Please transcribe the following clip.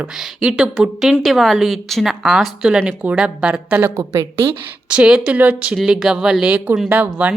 ఇటు పుట్టింటి వాళ్ళు ఇచ్చిన ఆస్తులని కూడా భర్తలకు పెట్టి చేతిలో చిల్లిగవ్వ లేకుండా.